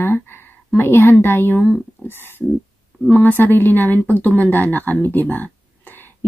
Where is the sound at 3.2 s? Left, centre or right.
Left.